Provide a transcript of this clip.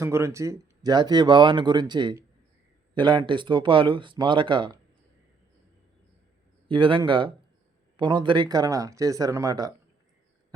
గురించి, జాతీయ భావాన్ని గురించి ఇలాంటి స్తూపాలు, స్మారక ఈ విధంగా పునరుద్ధరీకరణ చేశారన్నమాట.